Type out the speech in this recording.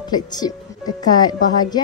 Chocolate chip dekat bahagian.